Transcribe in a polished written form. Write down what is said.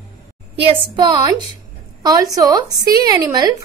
A sponge, also sea animal.